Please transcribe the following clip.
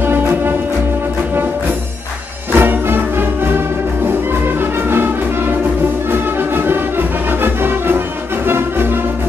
(no speech)